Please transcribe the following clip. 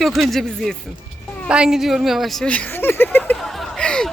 Yok, önce biz yesin. Ben gidiyorum yavaş yavaş.